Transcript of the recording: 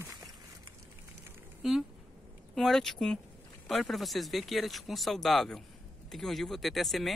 Um araticum. Olha para vocês verem que araticum saudável. Tem que um dia eu vou ter até semente.